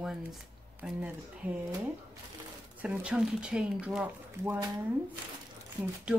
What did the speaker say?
Ones, another pair. Some chunky chain drop ones. Some